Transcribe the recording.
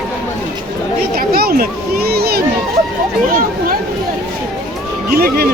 তাকাও না, কি গিলে খেয়ে।